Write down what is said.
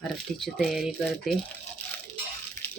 आरतीची तयारी करते.